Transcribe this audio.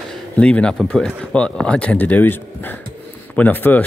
Leaving up and putting, what I tend to do is when I first